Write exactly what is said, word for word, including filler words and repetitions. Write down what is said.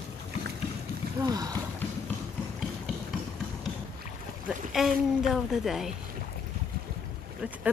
Oh, the end of the day. But a